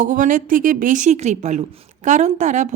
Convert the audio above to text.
ভগবানের থেকে বেশি কৃপালু, কারণ তারা।